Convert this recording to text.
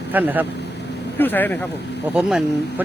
ท่านนะครับ อยู่ไสนะครับผม ผมมัน